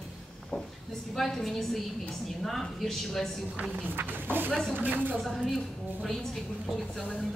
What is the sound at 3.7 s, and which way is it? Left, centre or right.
Speech, right.